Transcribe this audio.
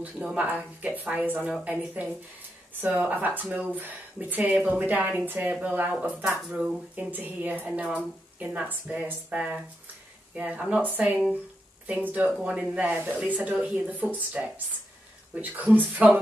No matter if you get fires on or anything. So I've had to move my table, my dining table, out of that room into here, and now I'm in that space there. Yeah, I'm not saying things don't go on in there, but at least I don't hear the footsteps, which comes from